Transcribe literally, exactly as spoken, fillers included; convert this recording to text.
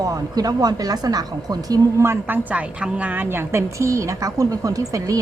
Wands Queen of Wands เป็นลักษณะของคนที่มุ่งมั่นตั้งใจทำงานอย่างเต็มที่นะคะ คุณเป็นคนที่friendly.